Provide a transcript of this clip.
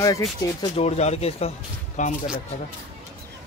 ऐसे टेप से जोड़ जाड़ के इसका काम कर रखा था।